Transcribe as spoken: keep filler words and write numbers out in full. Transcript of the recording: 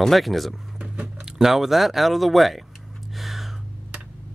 Mechanism. Now with that out of the way,